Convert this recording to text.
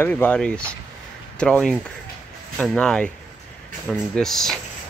Everybody is throwing an eye on this.